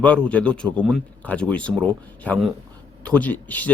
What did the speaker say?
호재도 조금은 가지고 있으므로 향후 토지 시세.